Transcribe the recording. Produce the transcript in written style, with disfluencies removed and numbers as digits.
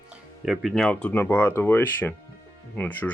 Я підняв тут набагато вище, ну, що.